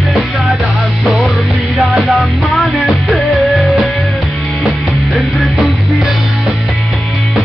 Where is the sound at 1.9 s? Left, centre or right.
Centre.